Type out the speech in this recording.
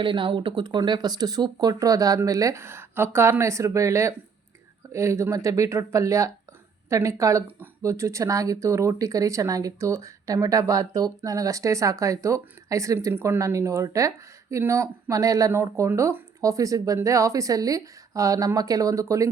ನಾವು ಊಟಕ್ಕೆ ಕೂತ್ಕೊಂಡೆ. First soup ಕೊಟ್ಟರು, ಅದಾದಮೇಲೆ ಕಾರ್ನ ಹೆಸರು ಬೇಳೆ ಇದು ಮತ್ತು ಬೀಟ್ರೂಟ್ ಪಲ್ಯ, ತಣ್ಣಿಕಾಳು ಗೊಜ್ಜು ಚೆನ್ನಾಗಿತ್ತು, ರೋಟಿ ಕರಿ ಚೆನ್ನಾಗಿತ್ತು, ಟೊಮೆಟೊ ಬಾತು ನನಗಷ್ಟೇ ಸಾಕಾಯಿತು. ಐಸ್ ಕ್ರೀಮ್ ತಿನ್ಕೊಂಡು ನಾನು ಇನ್ನು ಹೊರಟೆ. ಇನ್ನು ಮನೆಯೆಲ್ಲ ನೋಡಿಕೊಂಡು ಆಫೀಸಿಗೆ ಬಂದೆ. ಆಫೀಸಲ್ಲಿ ನಮ್ಮ ಕೆಲವೊಂದು.